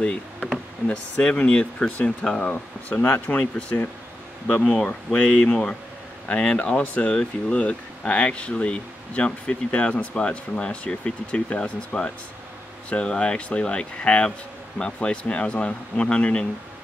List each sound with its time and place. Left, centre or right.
0.0 s speech: centre
2.5 s speech: left